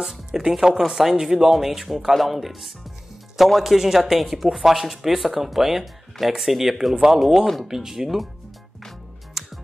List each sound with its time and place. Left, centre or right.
0.0 s music: centre
0.5 s speech: centre
9.4 s music: centre